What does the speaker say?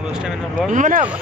Mane.